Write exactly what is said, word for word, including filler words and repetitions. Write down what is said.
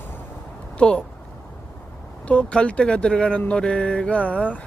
또, 또 갈대가 들어가는 노래가.